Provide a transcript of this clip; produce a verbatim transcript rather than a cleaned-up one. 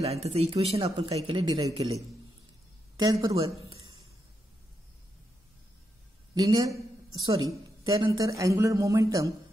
आणि त्याचं इक्वेशन आपण काय केलं, डिराईव्ह केले. त्याचबरोबर लिनियर, सॉरी, त्यानंतर अँग्युलर मोमेंटम.